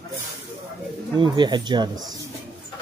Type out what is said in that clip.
مو في حد جالس.